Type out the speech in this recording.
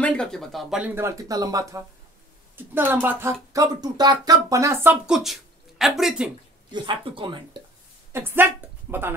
Comment करके बताओ Berlin दीवार कितना लंबा था, कितना लंबा था, कब टूटा, कब बना, सब कुछ, everything you have to comment, exact बताना।